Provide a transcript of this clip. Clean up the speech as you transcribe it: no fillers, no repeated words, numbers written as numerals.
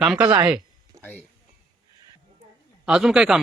कामकाज आहे. आहे. अजून काय काम?